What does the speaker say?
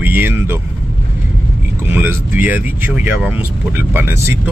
Lloviendo. Y como les había dicho, ya vamos por el panecito.